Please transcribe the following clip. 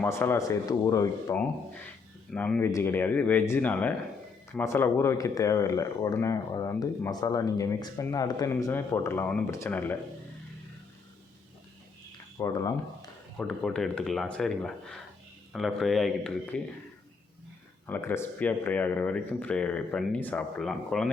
மசாலா சேர்த்து ஊற வைப்போம். நான்வெஜ்ஜு கிடையாது, வெஜ்ஜுனால மசாலா ஊற வைக்க தேவையில்லை. உடனே அதை வந்து மசாலா நீங்கள் மிக்ஸ் பண்ணால் அடுத்த நிமிஷமே போட்டுடலாம், ஒன்றும் பிரச்சனை இல்லை. போடலாம், போட்டு போட்டு எடுத்துக்கலாம். சரிங்களா? நல்லா ஃப்ரை ஆகிக்கிட்டு இருக்குது. நல்லா கிறிஸ்பியாக ஃப்ரை ஆகிற வரைக்கும் ஃப்ரை பண்ணி சாப்பிட்லாம். குழந்தை.